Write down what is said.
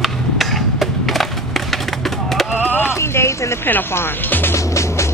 14 days in the penal farm.